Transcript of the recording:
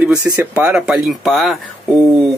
Você separa para limpar ou